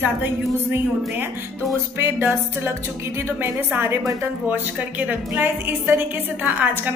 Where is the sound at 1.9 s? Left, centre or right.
Right.